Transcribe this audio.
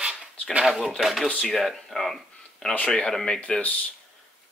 It's going to have a little tab. You'll see that, and I'll show you how to make this.